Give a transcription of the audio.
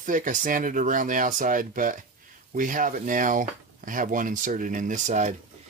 Thick. I sanded it around the outside, but we have it now. I have one inserted in this side.